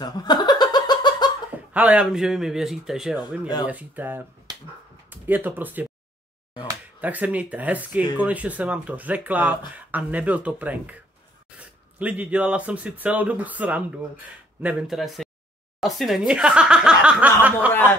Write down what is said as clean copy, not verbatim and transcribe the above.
Ale já vím, že vy mi věříte, že jo? Vy mě věříte. Je to prostě. Jo. Tak se mějte hezky, konečně jsem vám to řekla a nebyl to prank. Lidi, dělala jsem si celou dobu srandu. Nevím teda, jestli asi není. More.